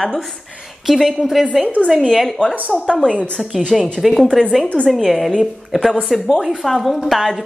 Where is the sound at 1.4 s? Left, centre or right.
Centre.